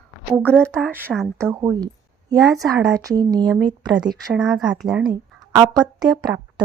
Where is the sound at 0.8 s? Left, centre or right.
Centre.